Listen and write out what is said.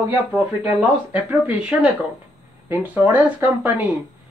गया profit and loss appropriation account. Insurance company.